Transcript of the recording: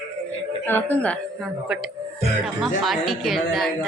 ಅಕ್ಕಂಗ ಹಾಂ ಕೊಟ್ಟೆ. ತಮ್ಮ ಪಾರ್ಟಿ ಕೇಳ್ದ ಅಂತ.